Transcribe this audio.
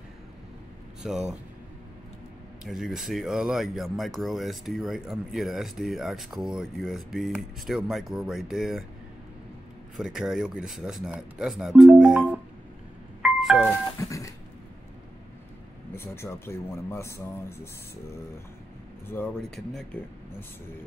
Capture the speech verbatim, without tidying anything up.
So as you can see, uh, like you got micro S D right? I mean, yeah, the S D, aux cord, U S B, still micro right there for the karaoke. So that's not that's not too bad. So I guess I try to play one of my songs. It's uh, is already connected. Let's see.